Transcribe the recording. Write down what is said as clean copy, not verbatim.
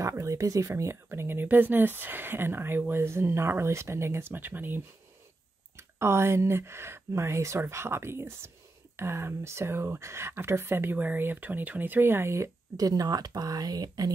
Got really busy for me opening a new business, and I was not really spending as much money on my sort of hobbies. So after February of 2023, I did not buy any.